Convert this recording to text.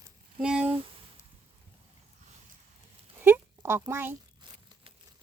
หนึ่ง ออกใหม่